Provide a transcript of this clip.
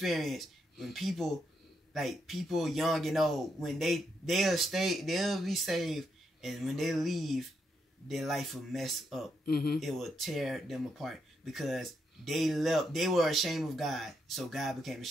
Experience when people, like people young and old, when they'll stay, they'll be saved, and when they leave, their life will mess up. Mm-hmm. It will tear them apart because they left. They were ashamed of God, so God became ashamed.